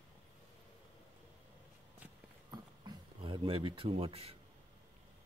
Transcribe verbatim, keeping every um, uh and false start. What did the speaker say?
I had maybe too much.